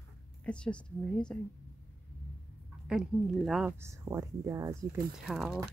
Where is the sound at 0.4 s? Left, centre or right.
Centre.